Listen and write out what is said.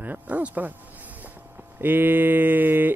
Rien. Ah non, c'est pas mal. Et